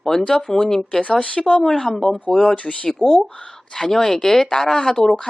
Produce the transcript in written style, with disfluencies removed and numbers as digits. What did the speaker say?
먼저 부모님께서 시범을 한번 보여주시고 자녀에게 따라하도록.